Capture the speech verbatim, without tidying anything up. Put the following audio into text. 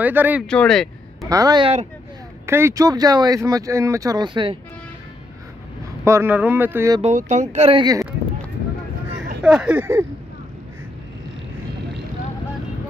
इधर ही छोड़े है ना यार, कहीं चुप जाओ इस मच, इन मच्छरों से, वरना रूम में तो ये बहुत तंग करेंगे।